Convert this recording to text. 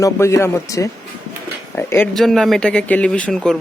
90 গ্রাম হচ্ছে। এর জন্য আমি এটাকে ক্যালিব্রেশন করব।